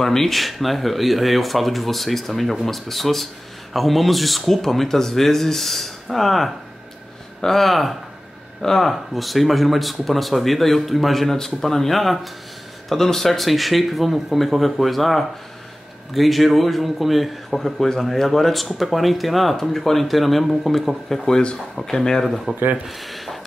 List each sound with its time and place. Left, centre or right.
0.0 s a man's voice: centre
21.3 s speech: centre
22.8 s a sound: centre